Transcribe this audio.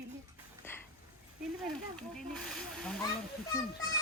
Deli benim kızım, deli. Kangalları çekiyor musun?